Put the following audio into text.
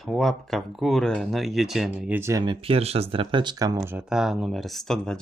Łapka w górę, no i jedziemy, jedziemy. Pierwsza zdrapeczka, może ta, numer 120.